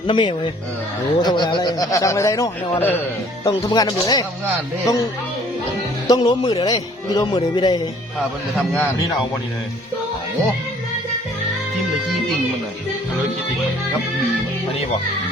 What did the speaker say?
น้ำเมียเว้ย เออ โอ้ ธรรมดาเลย สร้างรายได้เนาะ แนวอะไร ต้องทำงานนำเดียวเด้ ทำงานเด้ ต้องร่วมมือเดียวเด้ มีร่วมมือเดียวไม่ได้ พาเพิ่นไปทำงาน นี่นะเอาบ่นี่เลย โอ้ จิ้มเลยขี้ติ่งมันน่ะ เอาเลยขี้ติ่ง กับบี อันนี้บ่